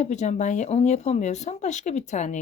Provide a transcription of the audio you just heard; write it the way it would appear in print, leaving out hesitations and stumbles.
Yapacağım ben onu yapamıyorsam başka bir tane.